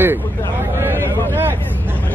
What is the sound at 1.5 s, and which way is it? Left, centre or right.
Vehicle, left.